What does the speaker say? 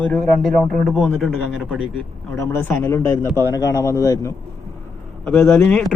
ഒരു 2 കിലോമീറ്റർ ഇങ്ങോട്ട് പോന്നിട്ടുണ്ട് കങ്ങരപ്പടിക്ക്. അവിടെ നമ്മുടെ സനലുണ്ടായിരുന്നു, അപ്പോൾ അവനെ കാണാൻ വന്നതായിരുന്നു. അപ്പോൾ ഏതായാലും ഇനി